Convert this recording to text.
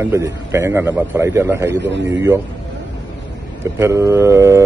5 بجے، 2.5 گھنٹے بعد فلائٹ ہے، اللہ خیر کرے، نیویارک۔ تے فیر۔